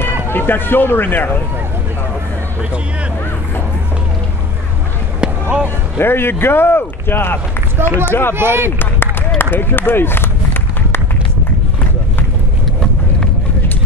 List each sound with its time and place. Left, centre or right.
0.0 s speech: left
5.2 s basketball bounce: right
5.9 s speech: left
8.4 s speech: right
9.4 s run: left